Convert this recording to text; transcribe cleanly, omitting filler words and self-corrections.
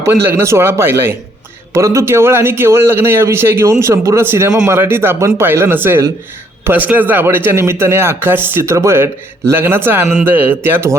आपण लग्न सोहळा पाहिला आहे, परंतु केवळ आणि केवळ लग्न या विषय घेऊन संपूर्ण सिनेमा मराठीत आपण पाहिला नसेल. फर्स्ट क्लास दाभाडेच्या निमित्ताने अख्खा चित्रपट लग्नाचा आनंद त्यात.